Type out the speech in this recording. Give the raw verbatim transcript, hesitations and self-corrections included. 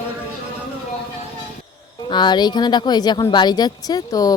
আর এইখানে দেখো, এই যে এখন বাড়ি যাচ্ছে তো।